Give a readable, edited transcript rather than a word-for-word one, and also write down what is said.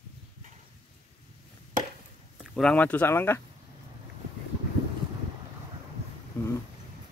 Kurang maju sak langkah.